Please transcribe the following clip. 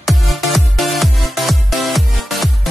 (no speech)